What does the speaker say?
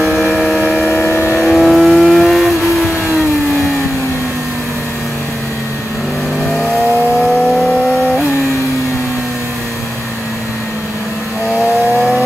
(no speech)